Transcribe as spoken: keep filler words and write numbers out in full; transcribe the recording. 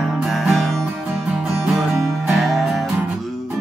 Now, I wouldn't have a clue.